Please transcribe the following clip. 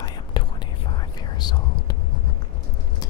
I am 25 years old.